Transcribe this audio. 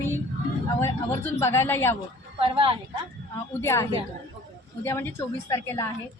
आवर्जून बघायला यावं. परवा आहे का? उद्या आहे तो. उद्या म्हणजे 24 तारखेला आहे.